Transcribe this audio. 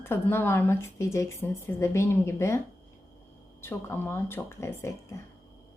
Tadına varmak isteyeceksiniz siz de benim gibi. Çok ama çok lezzetli.